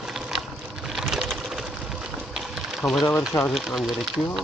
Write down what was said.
Kameraları şarj etmem gerekiyor.